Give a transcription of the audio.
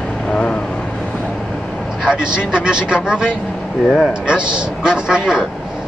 Oh. Have you seen the musical movie? Yeah. Yes? Good for you.